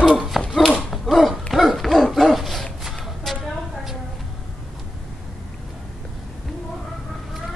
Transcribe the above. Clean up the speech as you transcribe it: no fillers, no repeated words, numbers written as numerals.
Upside down, Tiger.